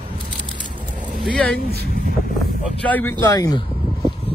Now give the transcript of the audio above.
The end of Jaywick Lane.